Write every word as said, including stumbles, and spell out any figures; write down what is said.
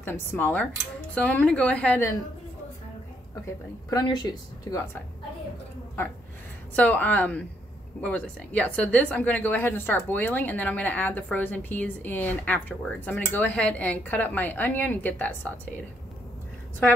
Them smaller. So I'm gonna go ahead and, okay, buddy, put on your shoes to go outside. I did put them on. All right. So, um, what was I saying? Yeah, so this I'm gonna go ahead and start boiling, and then I'm gonna add the frozen peas in afterwards. I'm gonna go ahead and cut up my onion and get that sauteed. So I have